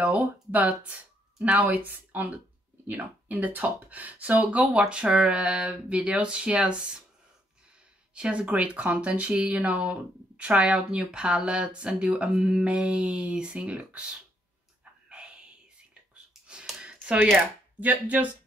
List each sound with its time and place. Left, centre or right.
0.0 s speech: right
8.1 s speech: centre
15.0 s whispering: centre
16.3 s a sound: centre
16.8 s a sound: centre
18.0 s speech: right